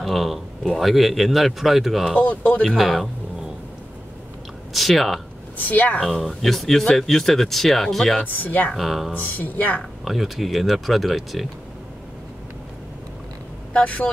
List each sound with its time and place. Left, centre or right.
0.0 s speech: centre
2.1 s speech: left
2.7 s speech: centre
4.7 s speech: centre
5.6 s speech: left
5.9 s speech: centre
8.2 s speech: left
8.7 s speech: centre
9.1 s speech: left
10.0 s speech: centre
13.7 s speech: left